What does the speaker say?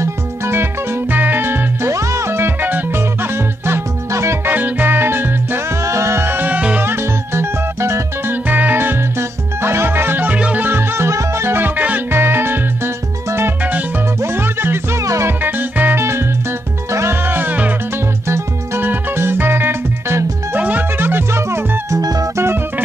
(no speech)